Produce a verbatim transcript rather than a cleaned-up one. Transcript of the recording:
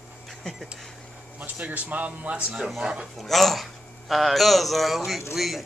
Much bigger smile than last night tomorrow. Ah, Uh, cause uh, we we.